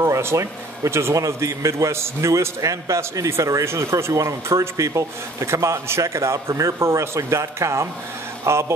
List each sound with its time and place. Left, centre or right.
0.0 s a man's voice: right
3.9 s a man's voice: right